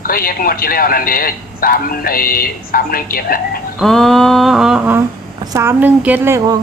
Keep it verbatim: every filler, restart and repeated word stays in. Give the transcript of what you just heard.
เคยเฮ็ดงวดที่แล้วนั่นเด้สามไอ้สามหนึ่งเจ็ดน่ะ อ๋ออ๋ออ๋อสามหนึ่งเจ็ดเลขออก